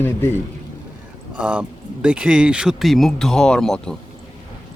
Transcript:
দ্বীপ দেখে সত্যি মুগ্ধ হওয়ার মতো।